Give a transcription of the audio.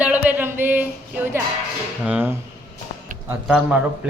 દડો બે રમવે એવું જા. અત્યારે મારો.